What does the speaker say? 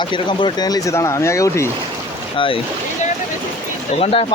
কিরকম পুরো টেনে নিচ্ছে, দাঁড়া আমি আগে উঠি। হাই, ওখানটা।